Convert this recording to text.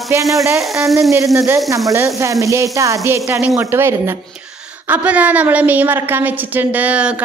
അപ്പയാണ് അവിടെ നിന്നിരുന്നത്. നമ്മൾ ഫാമിലിയായിട്ട് ആദ്യമായിട്ടാണ് ഇങ്ങോട്ട് വരുന്നത്. അപ്പോൾ ഇതാ നമ്മൾ മീൻ വറക്കാൻ വെച്ചിട്ടുണ്ട്.